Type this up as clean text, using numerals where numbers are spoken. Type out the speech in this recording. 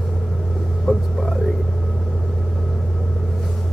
Bugs body.